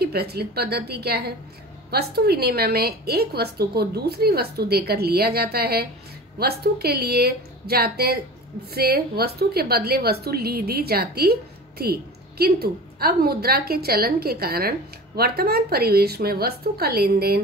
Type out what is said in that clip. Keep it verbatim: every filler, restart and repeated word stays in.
की प्रचलित पद्धति क्या है? वस्तु विनिमय में एक वस्तु को दूसरी वस्तु देकर लिया जाता है। वस्तु के लिए जाते से वस्तु के बदले वस्तु ली दी जाती थी, किंतु अब मुद्रा के चलन के कारण वर्तमान परिवेश में वस्तु का लेन देन।